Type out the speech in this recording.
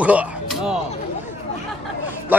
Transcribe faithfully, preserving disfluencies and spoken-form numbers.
客。哦。